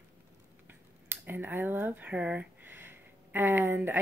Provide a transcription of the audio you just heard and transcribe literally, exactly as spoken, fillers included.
And I love her. And I